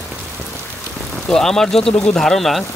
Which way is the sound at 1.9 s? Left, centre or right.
Left.